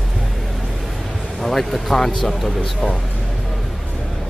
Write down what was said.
I like the concept of this car.